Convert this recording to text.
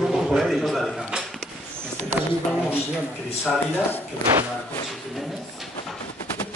Grupos poéticos de Alicante. En este caso estamos Crisálida, que lo lleva Conchi Jiménez.